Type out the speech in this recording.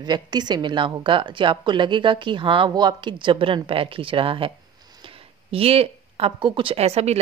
व्यक्ति से मिलना होगा जो आपको लगेगा कि हाँ, वो आपके जबरन पैर खींच रहा है। ये आपको कुछ ऐसा भी।